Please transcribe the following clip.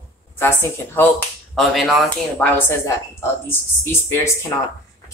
Fasting can help. And another thing, the Bible says that these spirits cannot.